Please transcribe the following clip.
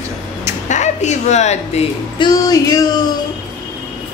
Happy birthday to you.